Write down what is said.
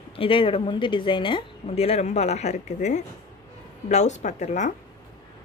இதான் இதோட முந்தி டிசைனு. முந்தியெல்லாம் ரொம்ப அழகாக இருக்குது. ப்ளவுஸ் பார்த்துடலாம்.